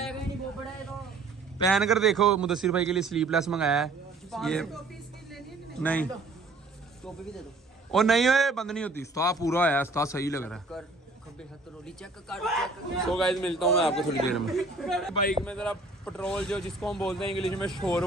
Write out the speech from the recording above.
पहन कर देखो, मुदस्सिर भाई के लिए स्लीपलेस मंगाया है ये। नहीं और नहीं होए, बंद नहीं होती। उस्ताद पूरा है, उस्ताद सही लग रहा है। सो गाइस मिलता हूँ मैं आपको थोड़ी देर में। बाइक में जरा पेट्रोल जो जिसको हम बोलते हैं इंग्लिश में शोर।